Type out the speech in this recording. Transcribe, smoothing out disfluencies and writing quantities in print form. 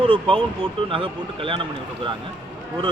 100 பவுன் போட்டு நகை போட்டு கல்யாணம் பண்ணி கொடுக்குறாங்க. ஒரு